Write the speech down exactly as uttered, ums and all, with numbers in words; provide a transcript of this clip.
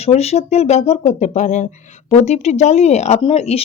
সরিষার তেল ব্যবহার করতে পারেন। প্রদীপটি জ্বালিয়ে আপনার।